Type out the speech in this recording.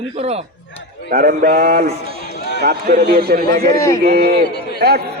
দারুণ বল কাট করে দিয়েছেন লেগের দিকে। এক।